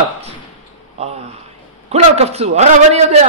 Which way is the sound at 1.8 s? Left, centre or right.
Centre.